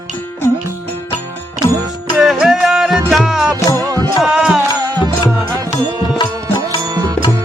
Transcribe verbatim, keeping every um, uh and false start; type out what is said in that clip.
খুঁজতে আর যাব না। মাগো।